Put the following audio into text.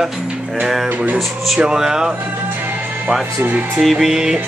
And we're just chilling out, watching the TV.